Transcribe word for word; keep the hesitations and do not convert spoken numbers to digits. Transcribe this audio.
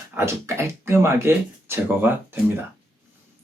아주 깔끔하게 제거가 됩니다.